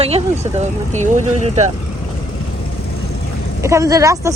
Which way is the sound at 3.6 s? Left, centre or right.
Centre.